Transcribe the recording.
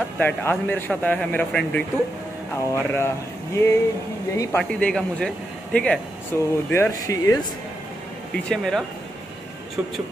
That आज मेरे साथ आया है मेरा फ्रेंड रितु और ये यही पार्टी देगा मुझे, ठीक है। सो there she is, पीछे मेरा छुप छुप।